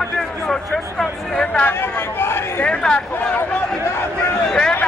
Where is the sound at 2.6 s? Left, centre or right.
Centre.